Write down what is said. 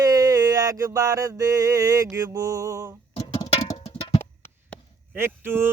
একবার দেখবো। একটু।